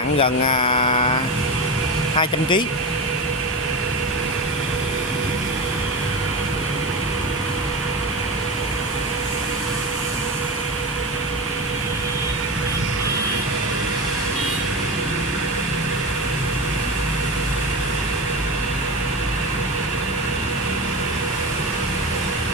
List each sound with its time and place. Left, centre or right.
0.2 s mantra: centre